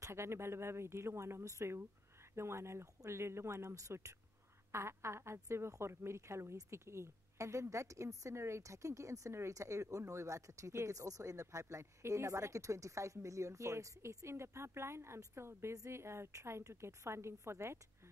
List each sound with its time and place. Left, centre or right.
0.0 s a woman's voice: right